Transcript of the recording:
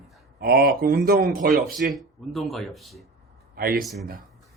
그 운동은 거의 없이? 운동 거의 없이. 알겠습니다.